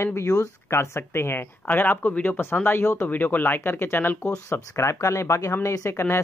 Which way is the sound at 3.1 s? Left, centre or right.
Left.